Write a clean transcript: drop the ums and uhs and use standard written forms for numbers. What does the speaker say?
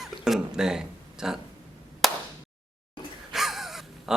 네. 자.